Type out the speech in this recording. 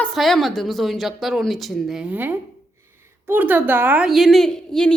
Sayamadığımız oyuncaklar onun içinde. Burada da yeni yeni.